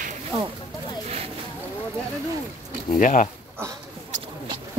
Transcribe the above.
Oh. Yeah.